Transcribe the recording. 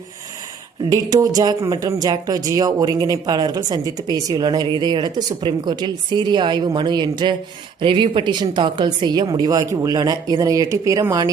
Tito jack மற்றும் ஜாக்டோ ஜியோ ஒருங்கிணைப்பாளர்கள் சந்தித்து பேசியுள்ளனர். இதையடுத்து சுப்ரீம் கோர்ட்டில் சீரிய ஆய்வு மனு என்ற ரிவ்யூ பெட்டிஷன் தாக்கல் செய்ய முடிவாகி உள்ளன. இதனையொட்டி பிற மாநில